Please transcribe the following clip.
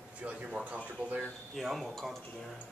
You feel like you're more comfortable there? Yeah, I'm more comfortable there.